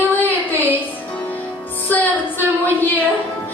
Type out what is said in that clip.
Ділитись, серце моє.